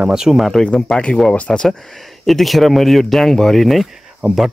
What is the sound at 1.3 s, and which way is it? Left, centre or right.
Speech, left.